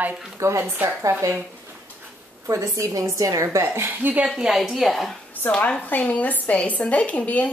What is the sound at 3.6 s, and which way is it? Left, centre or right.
Speech, right.